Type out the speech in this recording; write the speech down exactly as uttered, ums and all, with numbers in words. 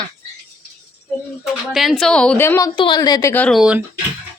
त्यांचं होऊ दे, मग तुम्हाला देते करून.